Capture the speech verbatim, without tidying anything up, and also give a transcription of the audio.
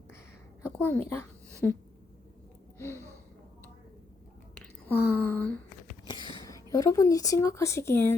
라고 합니다. 와, 여러분이 생각하시기엔.